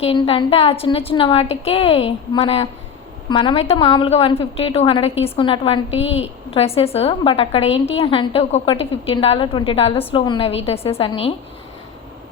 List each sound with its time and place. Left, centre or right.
0.0 s a woman's voice: left